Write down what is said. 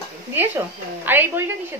দিয়েছো? আর এই বড়িটা কিসের?